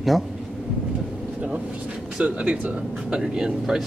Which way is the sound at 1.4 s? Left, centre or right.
Right.